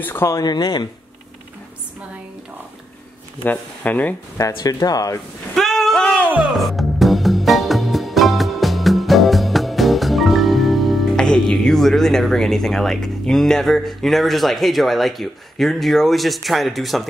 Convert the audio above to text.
Who's calling your name? That's my dog. Is that Henry? That's your dog. Boo! I hate you. You literally never bring anything I like. You never just like, hey Joe, I like you. You're always just trying to do something.